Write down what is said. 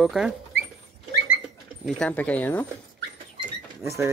Boca. Y tan pequeña, ¿no? Esta.